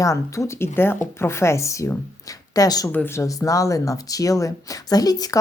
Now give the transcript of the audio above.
Тут іде о професію. Те, що ви вже знали, навчили. Взагалі цікаво.